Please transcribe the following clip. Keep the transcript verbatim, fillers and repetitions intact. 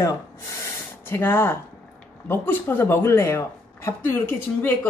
제가 먹고 싶어서 먹을래요. 밥도 이렇게 준비했거든요.